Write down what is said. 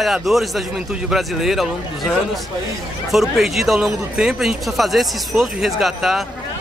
Batalhadores da juventude brasileira ao longo dos anos, foram perdidos ao longo do tempo. A gente precisa fazer esse esforço de resgatar.